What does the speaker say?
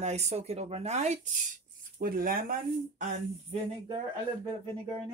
I soak it overnight with lemon and vinegar, a little bit of vinegar in